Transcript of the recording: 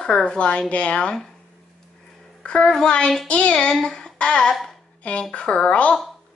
Curve line down, curve line in, up, and curl.